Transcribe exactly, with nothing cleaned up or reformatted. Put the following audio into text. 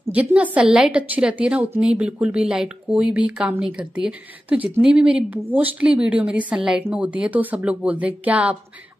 जितना सनलाइट अच्छी रहती है ना, उतनी बिल्कुल भी लाइट कोई भी काम नहीं करती है। तो जितनी भी मेरी मोस्टली वीडियो मेरी सनलाइट में होती है तो सब लोग बोलते हैं क्या आप।